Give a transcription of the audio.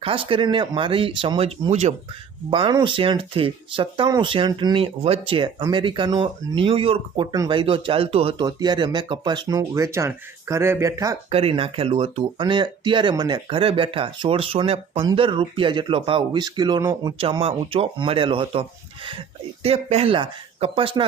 ખાસ કરીને મારી સમજ મુજબ 92 સેન્ટથી 97 સેન્ટની વચ્ચે અમેરિકાનો New York cotton વાયદો ચાલતો હતો, ત્યારે મેં કપાસનું વેચાણ ઘરે બેઠા કરી નાખેલું હતું અને ત્યારે મને ઘરે બેઠા 1615 રૂપિયા જેટલો ભાવ 20 કિલોનો ઊંચામાં ઊંચો મળેલો હતો. તે પહેલાં કપાસના